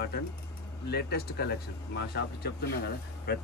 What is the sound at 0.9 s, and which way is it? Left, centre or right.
Speech, left.